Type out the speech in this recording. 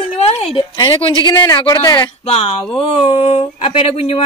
അതിനെ കുഞ്ചിക്കുന്നതിനാ കൊടുത്തേരെ. വാവോ അപ്പയുടെ കുഞ്ഞു.